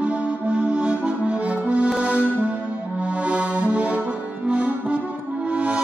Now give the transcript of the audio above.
(no speech)